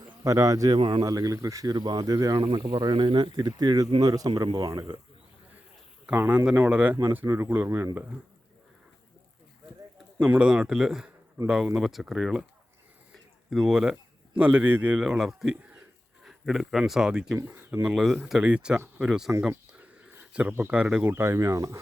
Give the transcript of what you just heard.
പരാജയമാണ് അല്ലെങ്കിൽ കൃഷി ഒരു ബാധ്യതയാണെന്നൊക്കെ പറയണതിനെ തിരുത്തി എഴുതുന്ന ഒരു സംരംഭമാണിത്. കാണാൻ തന്നെ വളരെ മനസ്സിനൊരു കുളിർമയുണ്ട്. നമ്മുടെ നാട്ടിൽ ഉണ്ടാകുന്ന പച്ചക്കറികൾ ഇതുപോലെ നല്ല രീതിയിൽ വളർത്തി എടുക്കാൻ സാധിക്കും എന്നുള്ളത് തെളിയിച്ച ഒരു സംഘം ചെറുപ്പക്കാരുടെ കൂട്ടായ്മയാണ്.